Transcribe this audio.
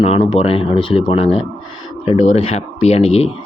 நானும் போகிறேன் அப்படின்னு சொல்லி போனாங்க. ரெண்டு பேரும் ஹாப்பியாக அன்றைக்கி.